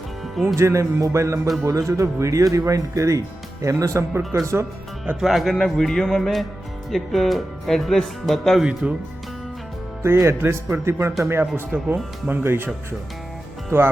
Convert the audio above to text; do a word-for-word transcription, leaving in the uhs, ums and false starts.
હું જેને mobile number બોલું છું, તો વિડીયો રિવાઇન્ડ કરી એમનો સંપર્ક કરશો અથવા આગળના વિડીયોમાં મેં એક એડ્રેસ બતાવ્યું હતું, તો એ એડ્રેસ પરથી પણ તમે આ પુસ્તકો મંગાવી શકશો. તો.